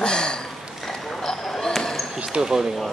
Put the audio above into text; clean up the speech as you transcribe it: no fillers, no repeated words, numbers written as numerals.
She's still holding on.